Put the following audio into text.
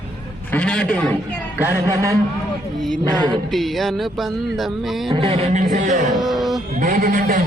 ఈనాటి కార్యక్రమం ఈనాటి అనుబంధమే. ఇంకో 2 నిమిషాల్లో భోగి మంట.